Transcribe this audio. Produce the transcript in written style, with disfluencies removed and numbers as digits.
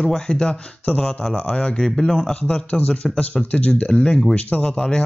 واحدة، تضغط على I agree باللون الأخضر، تنزل في الأسفل تجد ال language تضغط عليها.